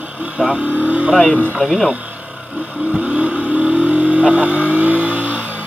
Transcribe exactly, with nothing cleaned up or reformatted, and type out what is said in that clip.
Tá? Pra eles, pra mim não.